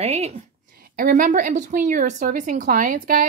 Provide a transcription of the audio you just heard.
Right? And remember, in between your servicing clients, guys,